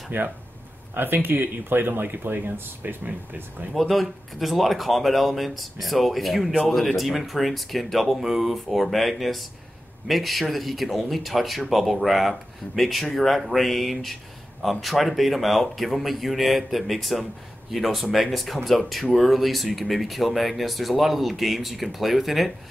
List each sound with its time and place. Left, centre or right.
0.1 s speech: right
3.7 s speech: centre